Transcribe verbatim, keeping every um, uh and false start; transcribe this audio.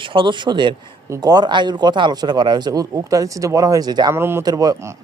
সদস্যদের গড় আয়ুর কথা আলোচনা করা হয়েছে। উক্ত হাদিসে যে বলা হয়েছে যে আমার উম্মতের।